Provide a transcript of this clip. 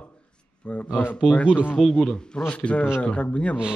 В полгода. Просто как бы не было.